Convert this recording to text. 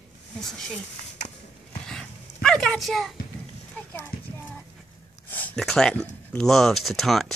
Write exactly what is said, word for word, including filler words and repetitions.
It's a she. I gotcha. I gotcha. The cat loves to taunt.